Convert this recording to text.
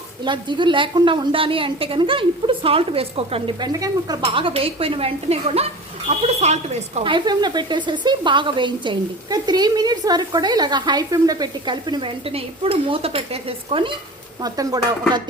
ఇలా జిగురు లేకుండా ఉండాలి అంటే కనుక ఇప్పుడు సాల్ట్ వేసుకోకండి. బెండకాయ ముక్కలు బాగా వేగిపోయిన వెంటనే కూడా అప్పుడు సాల్ట్ వేసుకోవాలి. హై ఫ్లేమ్లో పెట్టేసేసి బాగా వేయించేయండి. ఇంకా 3 మినిట్స్ వరకు కూడా ఇలాగ హై ఫ్లేమ్లో పెట్టి కలిపిన వెంటనే ఇప్పుడు మూత పెట్టేసేసుకొని మొత్తం కూడా ఒక